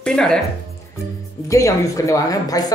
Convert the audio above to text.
Spinner है, ये हम यूज़ करने वाले हैं भाई साहब।